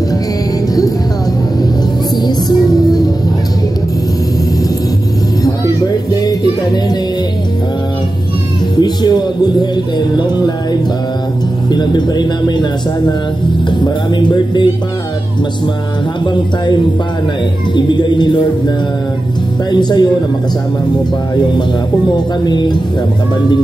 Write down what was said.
And good health. See you soon! Happy birthday, Tita Nene. Wish you a good health and long life. Pinagpipray namin na sana maraming birthday pa at mas mahabang time pa na ibigay ni Lord na time sa'yo na makasama mo pa yung mga apo mo, kami, na makabanding.